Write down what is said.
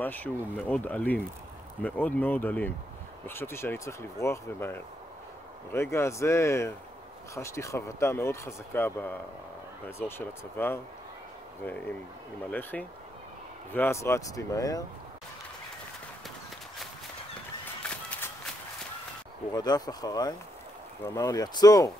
משהו מאוד אלים, מאוד מאוד אלים, וחשבתי שאני צריך לברוח ומהר. ברגע הזה חשתי חבטה מאוד חזקה באזור של הצוואר ועם הלחי, ואז רצתי מהר. הוא רדף אחריי ואמר לי, עצור!